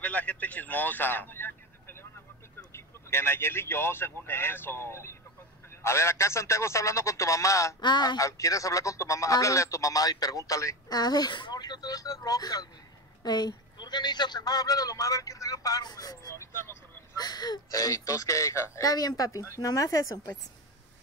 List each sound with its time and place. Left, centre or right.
0.0 s speech: centre; by 7.7 s left
7.8 s a sound: left
8.2 s speech: left